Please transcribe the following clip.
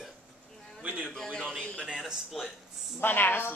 We do, but we don't eat banana splits. Banana.